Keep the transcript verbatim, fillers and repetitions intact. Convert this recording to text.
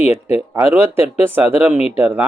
எட்டு, அறுபத்தெட்டு சதுர மீட்டர் தான்.